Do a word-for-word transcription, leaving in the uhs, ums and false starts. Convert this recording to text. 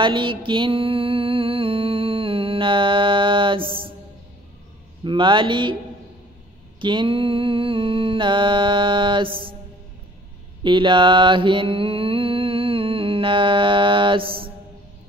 ملك الناس، ملك الناس، إله الناس.